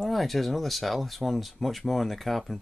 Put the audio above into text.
Alright, here's another cell. This one's much more in the carbon